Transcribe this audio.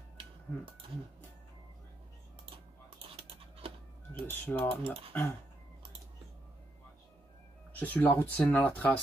Je suis là. Je suis la routine à la trace.